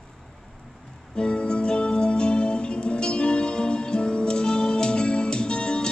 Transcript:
(no speech)